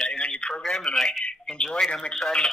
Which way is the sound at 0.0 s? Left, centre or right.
Centre.